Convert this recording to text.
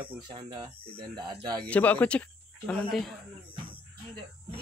Pulsa Anda sudah tidak ada gitu. Coba aku cek nanti.